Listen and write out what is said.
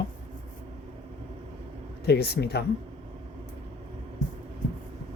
되겠습니다.